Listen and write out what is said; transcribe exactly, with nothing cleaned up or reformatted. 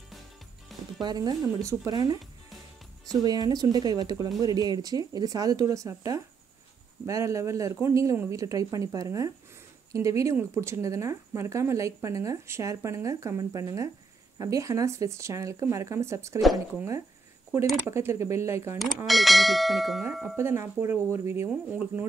இப்போ பாருங்கள், நம்மளோட சூப்பரான சுவையான சுண்டைக்காய் வத்த குழம்பு ரெடி ஆகிடுச்சு. இது சாதத்தோடு சாப்பிட்டா வேறு லெவலில் இருக்கும். நீங்களும் உங்கள் வீட்டில் ட்ரை பண்ணி பாருங்கள். இந்த வீடியோ உங்களுக்கு பிடிச்சிருந்ததுன்னா மறக்காமல் லைக் பண்ணுங்கள், ஷேர் பண்ணுங்கள், கமெண்ட் பண்ணுங்கள். அப்படியே ஹனாஸ் ஃபெஸ்ட் சேனலுக்கு மறக்காமல் சப்ஸ்கிரைப் பண்ணிக்கோங்க. கூடவே பக்கத்தில் இருக்க பெல் ஐக்கானையும் ஆல் ஐக்கானையும் கிளிக் பண்ணிக்கோங்க. அப்போ தான் நான் போடுற ஒவ்வொரு வீடியோவும் உங்களுக்கு நோட்.